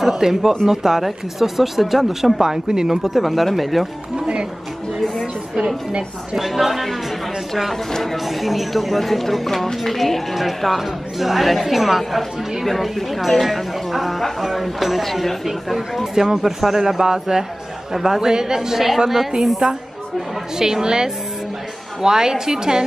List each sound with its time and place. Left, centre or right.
0.1 s a man's voice: centre
2.4 s a man's voice: centre
3.2 s a woman's voice: centre
6.3 s a woman's voice: centre
7.7 s speech: centre
8.2 s a woman's voice: centre
12.0 s a woman's voice: centre; by 22.8 s right